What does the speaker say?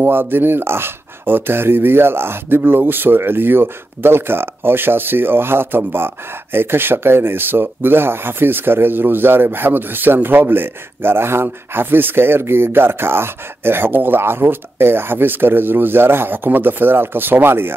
Muwaadiniin ah oo tahriibiyaal ah dib loogu soo celiyo dalka, howshaasi oo haatanba ay ka shaqaynayso gudaha xafiiska ra-iisul wasaare Maxamed Xuseen Rooble, gaar ahaan xafiiska ergeyga gaarka ah ee xuquuqda caruurta ee xafiiska ra-iisul wasaaraha xukuumadda federaalka Soomaaliya.